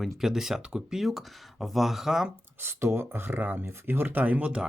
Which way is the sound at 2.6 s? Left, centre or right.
Right.